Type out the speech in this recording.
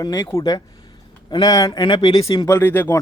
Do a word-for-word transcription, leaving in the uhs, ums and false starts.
નહીં ખૂટે. અને એને પેલી સિમ્પલ રીતે ગોઠ.